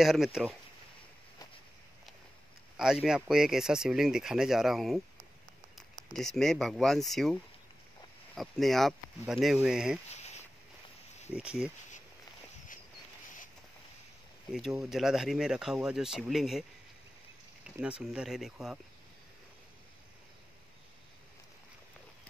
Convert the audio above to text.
हर मित्रों, आज मैं आपको एक ऐसा शिवलिंग दिखाने जा रहा हूँ जिसमें भगवान शिव अपने आप बने हुए हैं। देखिए, ये जो जलाधारी में रखा हुआ जो शिवलिंग है कितना सुंदर है, देखो आप।